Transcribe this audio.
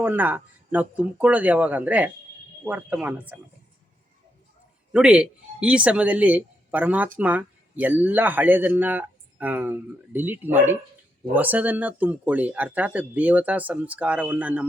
ನಾವು ತುಂಬಿಕೊಳ್ಳೋದು ಯಾವಾಗ ಅಂದರೆ ವರ್ತಮಾನ ಸಮಯದಲ್ಲಿ. ನೋಡಿ, ಈ ಸಮಯದಲ್ಲಿ ಪರಮಾತ್ಮ ಎಲ್ಲ ಹಳೆಯದನ್ನು ಡಿಲೀಟ್ ಮಾಡಿ ಹೊಸದನ್ನು ತುಂಬಿಕೊಳ್ಳಿ. ಅರ್ಥಾತ್ ದೇವತಾ ಸಂಸ್ಕಾರವನ್ನು ನಮ್ಮ.